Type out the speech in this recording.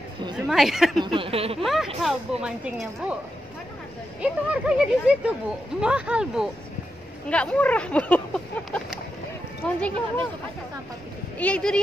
Lumayan. Mahal, Bu, mancingnya, Bu. Itu harganya di situ, Bu. Mahal, Bu. Nggak murah, Bu. Mancingnya mahal. Iya, itu dia.